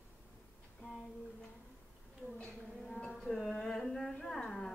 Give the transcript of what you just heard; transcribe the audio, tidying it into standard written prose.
Turn around.